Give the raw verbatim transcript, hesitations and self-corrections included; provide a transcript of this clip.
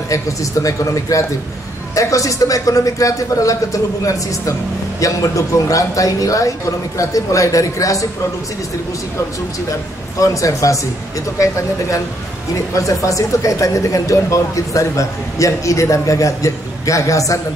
Ekosistem ekonomi kreatif. Ekosistem ekonomi kreatif adalah keterhubungan sistem yang mendukung rantai nilai ekonomi kreatif mulai dari kreasi, produksi, distribusi, konsumsi, dan konservasi. Itu kaitannya dengan ini, konservasi itu kaitannya dengan John Hawkins tadi, Pak, yang ide dan gagasan dan